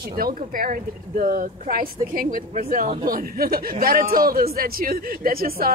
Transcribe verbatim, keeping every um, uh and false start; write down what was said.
You don't compare the, the Christ the King with Brazil one. Better told us that you that you saw.